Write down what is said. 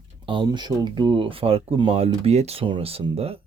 Almış olduğu farklı mağlubiyet sonrasında.